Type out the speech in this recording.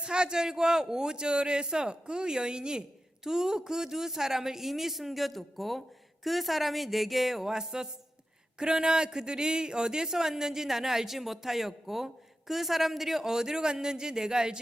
4절과 5절에서 그 여인이 그 두 사람을 이미 숨겨뒀고 그 사람이 내게 왔었. 그러나 그들이 어디에서 왔는지 나는 알지 못하였고 그 사람들이 어디로 갔는지 내가 알지.